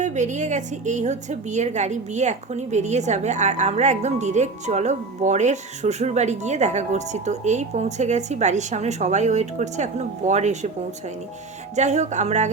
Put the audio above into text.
বেরিয়ে গেছি, এই হচ্ছে বিয়ের গাড়ি, বিয়ে এখনই বেরিয়ে যাবে। আর আমরা একদম ডিরেক্ট চলো বরের শ্বশুর বাড়ি গিয়ে দেখা করছি। তো এই পৌঁছে গেছি বাড়ির সামনে, সবাই ওয়েট করছে, এখনও বর এসে পৌঁছায়নি। যাই হোক, আমরা আগে।